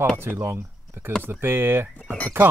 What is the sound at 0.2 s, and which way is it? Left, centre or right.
Speech, right.